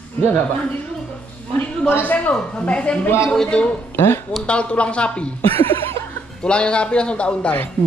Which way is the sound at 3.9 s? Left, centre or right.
Left.